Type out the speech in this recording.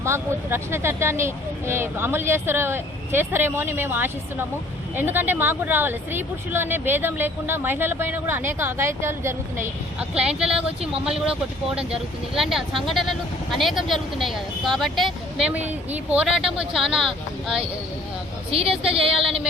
మాకు రక్షణ చట్టాన్ని అమలు చేస్తారేమో అని మేము ఆశిస్తున్నాము. ఎందుకంటే మాకు కూడా రావాలి. స్త్రీ పురుషులు అనే భేదం లేకుండా మహిళలపైన కూడా అనేక అఘాయిత్యాలు జరుగుతున్నాయి. ఆ క్లయింట్లలాగా వచ్చి మమ్మల్ని కూడా కొట్టిపోవడం జరుగుతుంది. ఇలాంటి సంఘటనలు అనేకం జరుగుతున్నాయి కదా. కాబట్టి మేము ఈ పోరాటము చాలా సీరియస్గా చేయాలని.